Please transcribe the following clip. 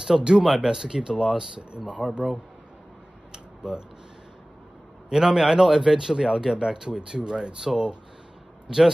Still do my best to keep the loss in my heart, bro. But you know what I mean? I know eventually I'll get back to it too, right? So just